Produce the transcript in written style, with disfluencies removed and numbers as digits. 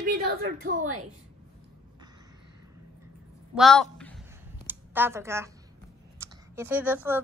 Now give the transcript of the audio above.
Maybe those are toys. Well, that's okay. You see this little